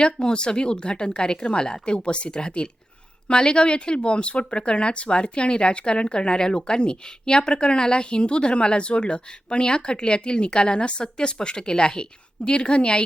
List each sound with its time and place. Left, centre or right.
0.0 s speech: left